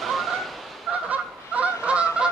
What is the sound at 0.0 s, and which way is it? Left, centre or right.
Fowl, centre.